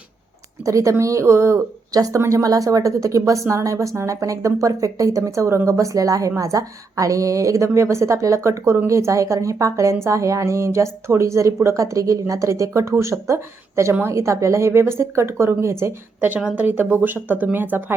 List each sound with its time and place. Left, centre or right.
0.6 s a woman's voice: right
1.9 s a woman's voice: right
16.6 s speech: right